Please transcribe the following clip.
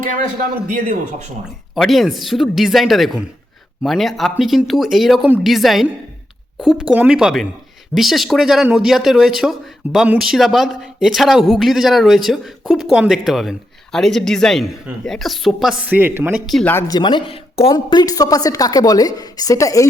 Camera সেটা আমাকে দিয়ে দেবো সবসময়। অডিয়েন্স, শুধু ডিজাইনটা দেখুন, মানে আপনি কিন্তু এই রকম ডিজাইন খুব কমই পাবেন, বিশেষ করে যারা নদিয়াতে রয়েছে বা মুর্শিদাবাদ, এছাড়াও হুগলিতে যারা রয়েছে, খুব কম দেখতে পাবেন। আর এই যে ডিজাইন, একটা সোফা সেট মানে কি লাগছে, মানে complete sofa set কাকে বলে সেটা এই।